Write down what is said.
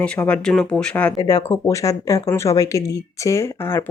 সবার জন্য প্রসাদ। দেখো প্রসাদ এখন সবাইকে দিচ্ছে। আর।